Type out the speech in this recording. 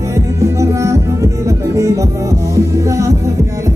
รักของพี่และไม่มีหรอก รักของพี่